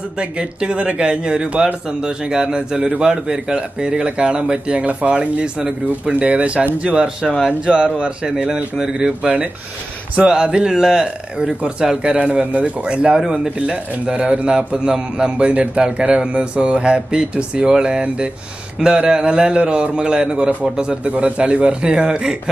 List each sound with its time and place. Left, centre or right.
0.2 s speech: right
6.1 s speech: right; by 9.1 s centre
9.2 s speech: right
13.6 s speech: right
21.0 s speech: right